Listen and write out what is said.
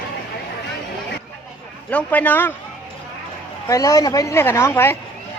ลงไปน้อง ไปเลยนะ ไปเล่นกับน้องไป